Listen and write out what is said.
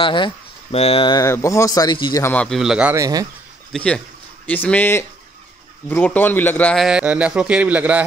है। मैं बहुत सारी चीज़ें हम आप में लगा रहे हैं। देखिए इसमें ब्रोटोन भी लग रहा है, नेफ्रोकेयर भी लग रहा।